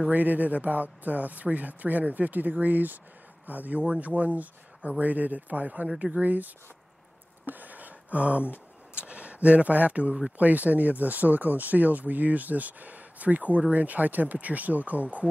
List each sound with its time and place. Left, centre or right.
0.1 s speech: right
3.8 s speech: right
7.4 s a sound: right
8.9 s speech: right